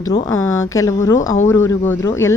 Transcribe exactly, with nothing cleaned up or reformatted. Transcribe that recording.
ಕೆಲವರು ಅವ್ರ ಊರಿಗೆ ಹೋದರು. ಎಲ್ಲ.